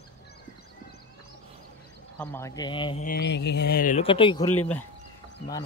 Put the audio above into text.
हम आ गए हैं रेलू कटो की खुरली में। ईमान।